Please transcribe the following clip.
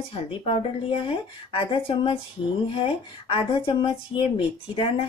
हल्दी पाउडर लिया है, आधा चम्मच हींग है, आधा चम्मच ये मेथी दाना।